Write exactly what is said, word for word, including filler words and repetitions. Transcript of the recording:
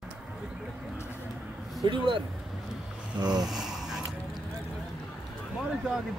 Video बना। हाँ। बारिश आ गई।